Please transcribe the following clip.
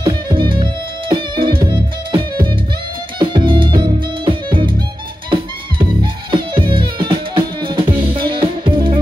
(no speech)